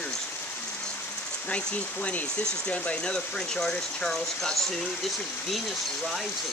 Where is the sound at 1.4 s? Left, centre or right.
Left.